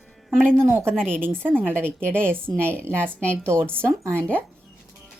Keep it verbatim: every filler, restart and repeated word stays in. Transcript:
നമ്മളിന്ന് നോക്കുന്ന റീഡിങ്സ് നിങ്ങളുടെ വ്യക്തിയുടെ S last night തോട്ട്സും and.